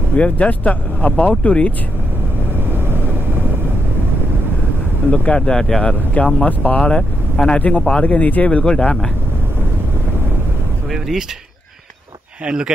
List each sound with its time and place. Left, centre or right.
0.1 s speech: centre
5.1 s speech: centre
10.9 s speech: centre
12.4 s speech: centre